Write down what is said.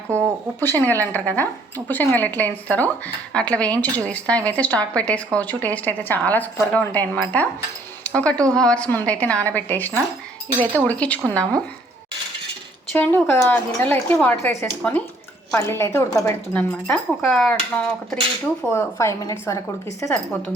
ఉప్పు శనగలు అంటారు కదా, ఉప్పు శనగలు ఎట్లా వేయిస్తారో అట్లా వేయించి చూపిస్తా. ఇవైతే స్టాక్ పెట్టేసుకోవచ్చు, టేస్ట్ అయితే చాలా సూపర్గా ఉంటాయి అన్నమాట. ఒక 2 అవర్స్ ముందైతే నానబెట్టేసిన. ఇవైతే ఉడికించుకుందాము. చూడండి, ఒక గిన్నెలో అయితే వాటర్ వేసేసుకొని పల్లీలు అయితే ఉడకబెడుతున్నాను అనమాట. ఒక 3 to 4-5 minutes వరకు ఉడికిస్తే సరిపోతుంది.